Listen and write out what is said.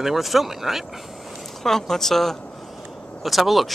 Anything worth filming, right? Well, let's have a look.